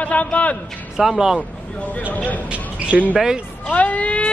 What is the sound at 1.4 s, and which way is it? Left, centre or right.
Speech, left.